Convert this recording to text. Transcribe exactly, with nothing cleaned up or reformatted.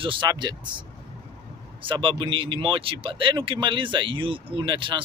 Subjects sababu ni, ni more cheaper. Then ukimaliza you una.